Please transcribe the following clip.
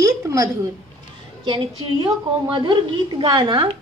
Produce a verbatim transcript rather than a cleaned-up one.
गीत मधुर, यानी चिड़ियों को मधुर गीत गाना।